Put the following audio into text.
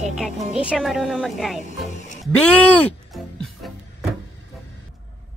Kahit hindi siya marunong mag-drive. B!